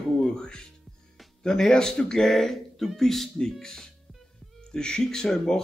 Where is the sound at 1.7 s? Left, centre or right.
Left.